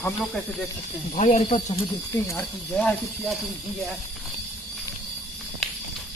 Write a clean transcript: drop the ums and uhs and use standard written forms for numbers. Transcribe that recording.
हम लोग कैसे देख सकते हैं? भाई यार एक बार चलो देखते हैं यार, कोई गया है कुछ या कोई नहीं गया है।